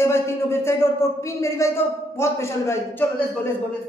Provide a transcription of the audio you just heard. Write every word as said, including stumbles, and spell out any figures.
भाई तीनों वेबसाइट और पिन मेरी भाई तो बहुत स्पेशल भाई। चलो let's go let's go let's.